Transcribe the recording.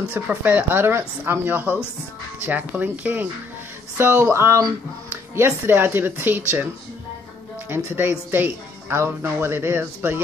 To Prophetic Utterance. I'm your host, Jacquelene King. So, yesterday I did a teaching, and today's date, I don't know what it is, but